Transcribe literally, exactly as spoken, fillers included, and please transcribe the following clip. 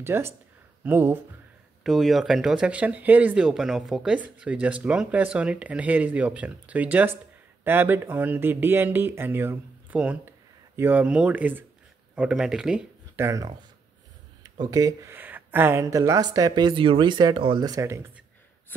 Just move to your control section. Here is the open off focus, so you just long press on it and here is the option. So you just tap it on the D N D and your phone, your mode is automatically turned off. Okay, and the last step is you reset all the settings.